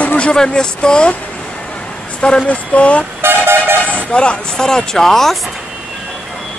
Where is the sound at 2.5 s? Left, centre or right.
Left.